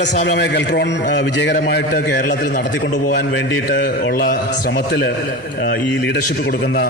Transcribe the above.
സ്ഥാപനമായ കെൽട്രോൺ വിജയകരമായിട്ട് കേരളത്തിൽ നടത്തിക്കൊണ്ടുപോകാൻ വേണ്ടിയിട്ട് ഉള്ള ശ്രമത്തിൽ ഈ ലീഡർഷിപ്പ് കൊടുക്കുന്ന.